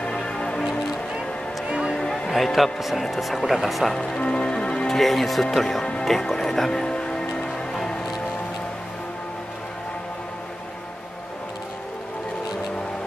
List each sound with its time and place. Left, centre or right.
0.1 s music: centre
1.7 s music: right
2.0 s music: centre
2.3 s speech: centre
3.9 s speech: centre
4.2 s music: left
4.8 s speech: centre
6.0 s music: centre